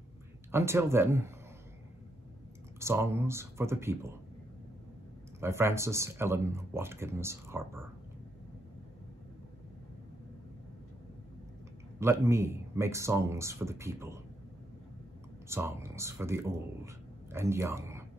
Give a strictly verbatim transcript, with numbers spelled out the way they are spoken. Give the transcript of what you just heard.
Until then, Songs for the People by Frances Ellen Watkins Harper. Let me make songs for the people, songs for the old and young.